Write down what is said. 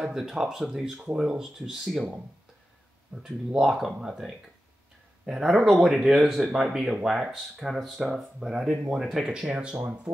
The tops of these coils to seal them, or to lock them, I think. And I don't know what it is. It might be a wax kind of stuff, but I didn't want to take a chance on